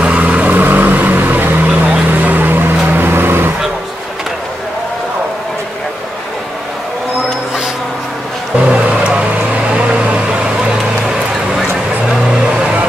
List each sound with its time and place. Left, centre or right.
0.0 s vehicle: centre; by 3.5 s right
8.5 s music: centre
9.7 s microwave oven: centre
12.3 s vehicle: centre